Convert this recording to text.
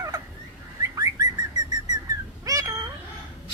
(no speech)